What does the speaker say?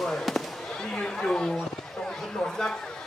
ที่ยืนอยู่ตรงถนนครับ